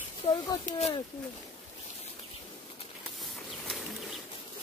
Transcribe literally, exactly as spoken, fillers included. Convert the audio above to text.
So we go to.